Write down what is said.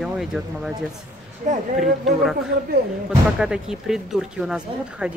Он идет, молодец. Придурок. Вот пока такие придурки у нас будут ходить.